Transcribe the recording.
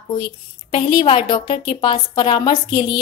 कोई पहली बार डॉक्टर के पास परामर्श के लिए।